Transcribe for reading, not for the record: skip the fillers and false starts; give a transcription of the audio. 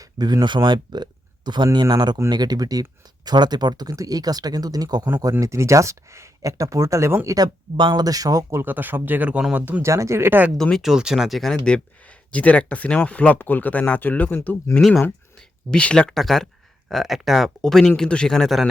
বিভিন্ন সময় তুফান নিয়ে নানা রকম নেগেটিভিটি ছড়াতে পারতো, কিন্তু এই কাজটা কিন্তু তিনি কখনো করেননি। তিনি জাস্ট একটা পোর্টাল, এবং এটা বাংলাদেশ সহ কলকাতা সব জায়গার গণমাধ্যম জানে যে এটা একদমই চলছে না, যেখানে দেবজিতের একটা সিনেমা ফ্লপ কলকাতায় না চললেও কিন্তু মিনিমাম 20 লাখ টাকার একটা ওপেনিং কিন্তু সেখানে তারা।